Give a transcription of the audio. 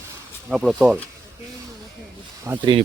આપણો તોલ. 35ની.